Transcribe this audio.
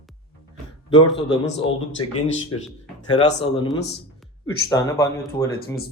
4 odamız, oldukça geniş bir teras alanımız. 3 tane banyo tuvaletimiz.